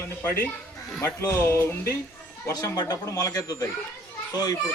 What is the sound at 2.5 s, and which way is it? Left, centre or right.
A child's voice, left.